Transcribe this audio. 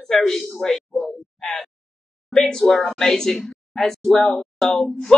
Very great road, and pigs were amazing as well. So